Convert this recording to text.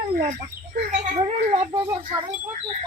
লেদা। গরুর লেদা।